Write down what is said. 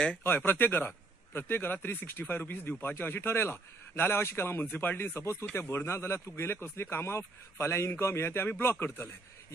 हय, प्रत्येक घराक 365 रुपीज दिवपाचें अशें ठरयलां. नाल्यार अशें केलां मुन्सिपालिटीन, सपोज तूं तें भरना जाल्यार तुगेले कसली कामां फाल्यां इनकम हें तें आमी ब्लॉक करतले.